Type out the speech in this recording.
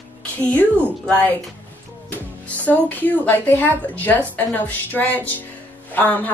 Cute, like so cute. Like they have just enough stretch.